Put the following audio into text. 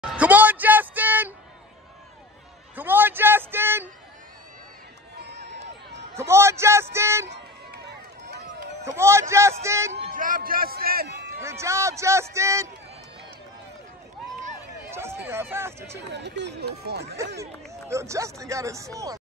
Come on, Justin! Come on, Justin! Come on, Justin! Come on, Justin! Good job, Justin! Good job, Justin! Justin got faster, too. Look at his little form. Little Justin got his form.